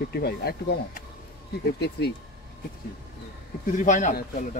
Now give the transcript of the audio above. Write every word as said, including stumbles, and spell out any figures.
Fifty five, আর একটু কমাও। Fifty three. Fifty three, fifty three final. চলো।